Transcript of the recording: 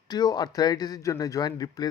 Osteo আর্থ্রাইটিসের জন্য joint.